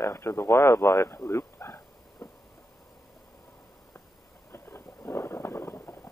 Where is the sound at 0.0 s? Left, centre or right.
Left.